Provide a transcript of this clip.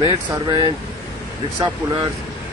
Maid servant, rickshaw pullers.